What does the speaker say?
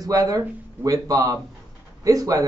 Weather with Bob. This weather.